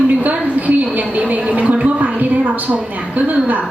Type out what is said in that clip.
ดรีมก็คืออย่างดรีมเองดรีมเป็นคนทั่วไปที่ได้รับชมเนี่ยก็คือแบบ